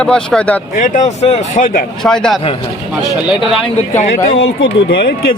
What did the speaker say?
বয়স কয় দাঁত? এটা হচ্ছে 6 দাঁত। 6 দাঁত। মাশাআল্লাহ। এটা রানিং দুধ কেমন? এটা অল্প দুধ হয়, কেজি।